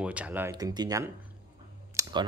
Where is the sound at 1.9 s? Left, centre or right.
Centre.